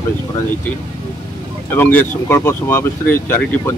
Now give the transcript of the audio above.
କରାଯାଇଛି ଏବଂ ଏ ସଂକଳ୍ପ ସମାବେଶରେ ଚାରିଟି।